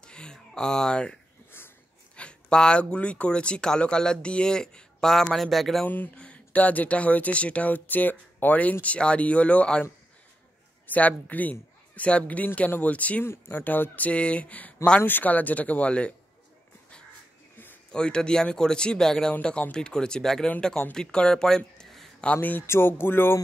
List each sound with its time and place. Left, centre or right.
0.0 s a sound: centre
2.1 s speech: centre
6.1 s a sound: centre
6.5 s speech: left
10.9 s speech: left
13.2 s speech: left
15.0 s speech: left
17.9 s speech: centre
22.2 s music: left
22.7 s music: left